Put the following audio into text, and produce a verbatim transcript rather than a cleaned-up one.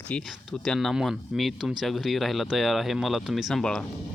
की तू त्यांना म्हण, मी तुमच्या घरी राहायला तयार आहे, मला तुम्ही सांभाळा.